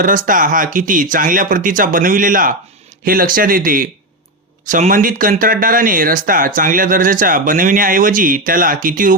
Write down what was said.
रस्ता हा किती चांगल्या प्रतीचा बनविलेला हे लक्षात येते. संबंधित कंत्राटदाराने रस्ता चांगल्या दर्जाचा बनविण्याऐवजी त्याला किती.